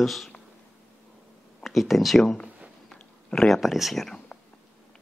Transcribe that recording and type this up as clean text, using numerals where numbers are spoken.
Y tensión reaparecieron.